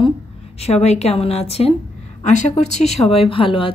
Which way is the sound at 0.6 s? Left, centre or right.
Left.